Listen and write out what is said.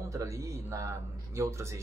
Ali em outras regiões.